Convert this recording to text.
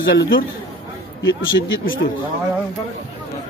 54 77 74.